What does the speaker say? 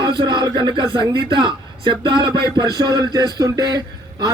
విద్వాంసురాలు కనుక సంగీత శబ్దాలపై పరిశోధనలు చేస్తుంటే ఆ